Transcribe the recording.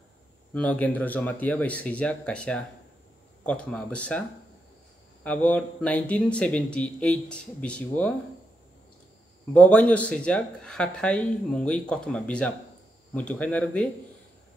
Nogendra Jamatia bai swijak kaisa kothoma bwsa. Abo 1978 bisio bo baino swijak Hathai mungwi kothoma bijap. Muitu khai narwkdi.